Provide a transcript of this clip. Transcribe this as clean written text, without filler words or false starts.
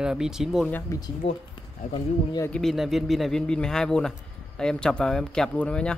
Là pin 9V nhá, pin 9V. Đấy, còn ví dụ như cái pin này, viên pin này, viên pin 12V này. Đây, em chập vào em kẹp luôn đấy nhá.